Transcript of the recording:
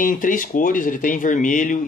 Em três cores, ele tem em vermelho,